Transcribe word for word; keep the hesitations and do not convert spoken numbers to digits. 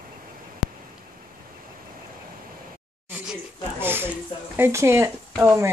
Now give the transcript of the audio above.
To get that whole thing, so. I can't. Oh man.